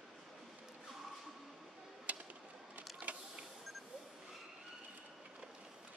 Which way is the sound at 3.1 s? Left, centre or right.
Right.